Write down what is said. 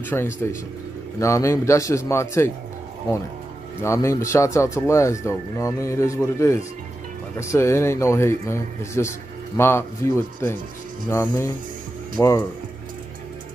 Train station. You know what I mean? But that's just my take on it. You know what I mean? But shouts out to Laz, though. You know what I mean? It is what it is. Like I said, it ain't no hate, man. It's just my view of things. You know what I mean? Word.